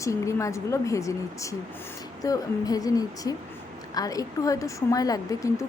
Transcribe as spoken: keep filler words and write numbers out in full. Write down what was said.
চিংড়ি মাছগুলো ভেজে নিচ্ছি। তো ভেজে নিচ্ছি, আর একটু হয়তো সময় লাগবে, কিন্তু।